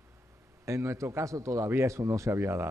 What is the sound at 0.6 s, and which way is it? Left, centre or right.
A man's voice, right.